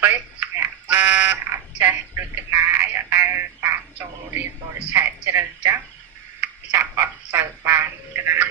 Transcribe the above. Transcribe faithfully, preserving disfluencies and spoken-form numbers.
ពេកអ្នកអត់ចេះដូចកណាអីអត់ដែលបានចូលរៀនបរិច្ឆេទជ្រៅអញ្ចឹងចាប់អត់សូវបានកណា។